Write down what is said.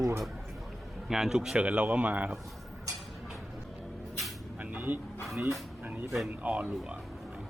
ครับ งานฉุกเฉินเราก็มาครับ อันนี้เป็นออหลัว